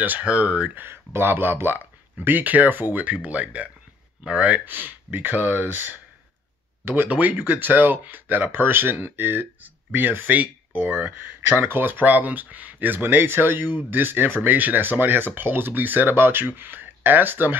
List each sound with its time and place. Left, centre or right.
0.2 s speech: right
0.8 s speech: right; by 4.6 s centre
4.6 s speech: right